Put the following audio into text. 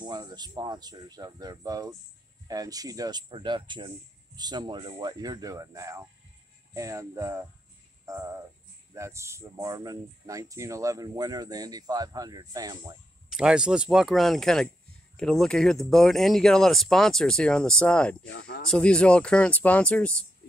One of the sponsors of their boat, and she does production similar to what you're doing now. And that's the Marmon 1911 winner of the Indy 500 family. All right, so let's walk around and kind of get a look at here at the boat. And you got a lot of sponsors here on the side. Uh-huh. So these are all current sponsors?